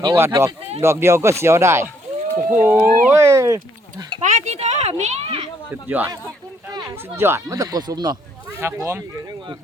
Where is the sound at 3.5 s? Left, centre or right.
Right.